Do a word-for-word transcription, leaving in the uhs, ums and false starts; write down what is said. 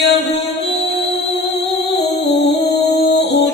هم.